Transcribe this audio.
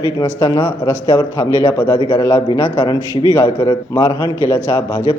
नसताना रस्त्यावर थांबलेल्या पदाधिकाऱ्याला विनाकारण शिवीगाळ करत मारहाण केल्याचा भाजप.